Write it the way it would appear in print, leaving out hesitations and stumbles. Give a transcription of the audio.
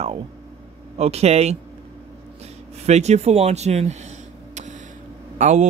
Okay? Thank you for watching. I will.